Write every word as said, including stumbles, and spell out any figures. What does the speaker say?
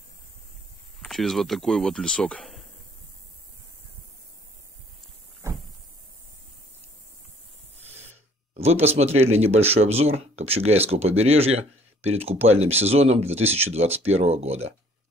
Через вот такой вот лесок. Вы посмотрели небольшой обзор Капчагайского побережья перед купальным сезоном две тысячи двадцать первого года.